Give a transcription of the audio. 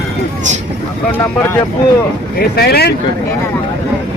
Account number చెప్పు. Silent.